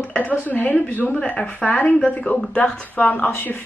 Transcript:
Het was een hele bijzondere ervaring dat ik ook dacht van als je